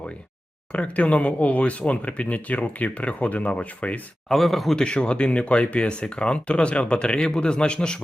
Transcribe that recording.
При активному Always On при піднятті руки переходить на Watch Face, але врахуйте, що в годиннику IPS екран, то розряд батареї буде значно швидший.